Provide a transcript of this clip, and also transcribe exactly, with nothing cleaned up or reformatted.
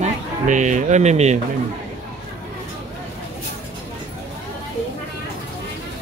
มีเอ้ยไม่มีไม่มี